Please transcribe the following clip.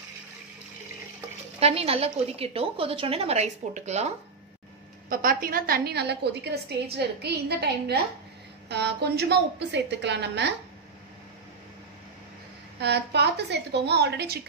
தண்ணி நல்லா கொதிக்கட்டும். கொதிச்சோடனே நம்ம ரைஸ் போட்டுக்கலாம். இப்போ பார்த்தீங்கன்னா தண்ணி நல்லா கொதிக்கிற ஸ்டேஜில் இருக்குது. இந்த டைமில் கொஞ்சமாக உப்பு சேர்த்துக்கலாம். நம்ம பார்த்து சேர்த்துக்கோங்க. Already chicken